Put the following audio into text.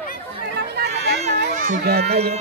Sigana yung.